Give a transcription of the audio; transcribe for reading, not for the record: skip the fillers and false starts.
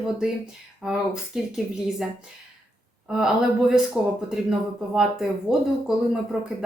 Води, скільки влізе. Але обов'язково потрібно випивати воду, коли ми прокидаємося.